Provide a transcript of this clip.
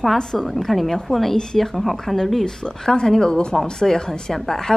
花色的，你看里面混了一些很好看的绿色，刚才那个鹅黄色也很显白，还有。